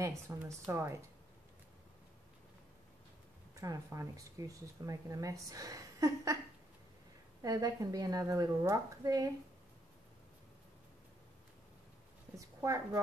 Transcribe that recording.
Mess on the side. I'm trying to find excuses for making a mess. That can be another little rock there. It's quite rocky.